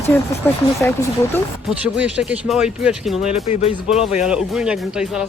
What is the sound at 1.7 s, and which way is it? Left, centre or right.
Speech, centre.